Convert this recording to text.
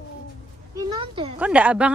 Kok ndak abang?